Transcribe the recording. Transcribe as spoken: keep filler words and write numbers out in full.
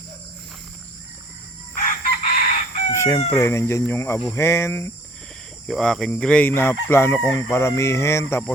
Siyempre, nandyan yung abuhin, yung aking gray na plano kong paramihin. Tapos